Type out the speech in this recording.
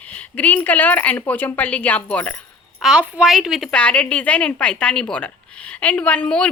Green colour and Pochampally gap border, off white with parrot design and Paithani border. And one more.